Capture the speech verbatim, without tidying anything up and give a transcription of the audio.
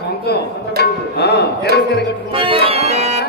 సొంతం. ఎర్ర చీర కట్టుకుంటే.